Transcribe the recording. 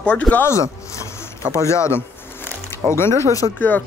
Porta de casa. Rapaziada, alguém deixou isso aqui.